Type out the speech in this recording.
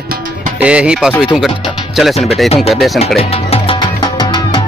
اے ہیں پاسوں اتھوں چلیسن بیٹے، اتھوں کر ݙیسن کھڑے۔